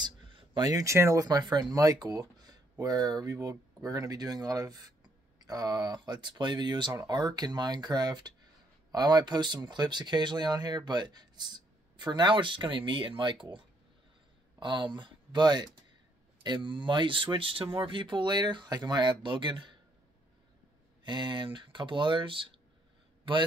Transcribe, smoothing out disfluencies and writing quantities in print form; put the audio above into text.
My new channel with my friend Michael, where we're going to be doing a lot of Let's Play videos on Ark and Minecraft. I might post some clips occasionally on here, but for now it's just going to be me and Michael. But it might switch to more people later. Like I might add Logan and a couple others. But